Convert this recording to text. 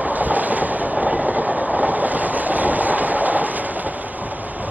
(no speech)